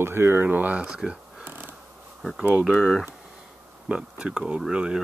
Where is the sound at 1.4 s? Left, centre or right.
Right.